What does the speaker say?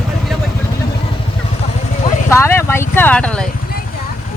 പാവേ ബൈക്കാ പാടുള്ളത്.